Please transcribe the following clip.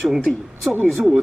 兄弟，照顾你是我。